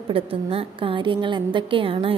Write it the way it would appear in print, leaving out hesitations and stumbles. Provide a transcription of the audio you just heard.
പ്പെടുത്തുന്ന കാര്യങ്ങൾ എന്തൊക്കെയാണ്?